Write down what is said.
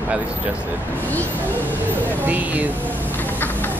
Highly suggested. See you.